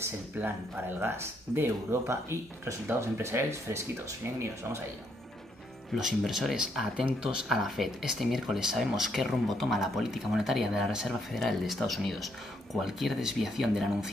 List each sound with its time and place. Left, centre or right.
0.4 s speech: right
5.9 s speech: centre
11.1 s speech: centre